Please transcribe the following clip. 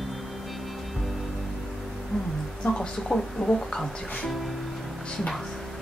うん、なんかすごい動く感じがします。